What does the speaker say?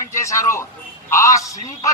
చేశారు. ఆ సింపతి.